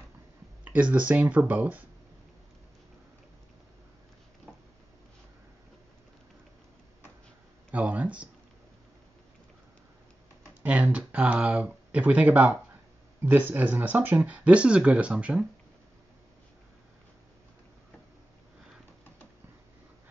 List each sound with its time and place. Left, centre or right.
0.7 s speech: centre
7.7 s a sound: centre
10.6 s speech: centre